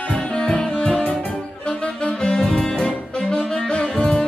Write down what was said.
(no speech)